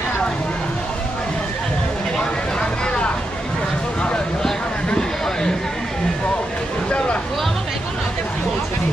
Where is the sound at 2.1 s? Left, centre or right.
Left.